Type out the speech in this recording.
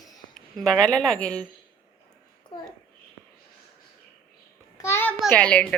बघायला लागेल. काय? कॅलेंडर.